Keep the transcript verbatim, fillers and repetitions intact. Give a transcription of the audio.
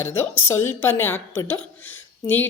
ಸ್ವಲ್ಪನೇ ಹಾಕ್ಬಿಟ್ಟು ನೀಟ್.